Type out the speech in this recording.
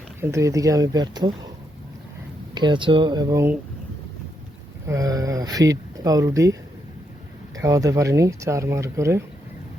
কিন্তু এদিকে আমি ব্যর্থ, ক্যাচও এবং ফিড পাউরুটি খাওয়াতে পারিনি চার মার করে।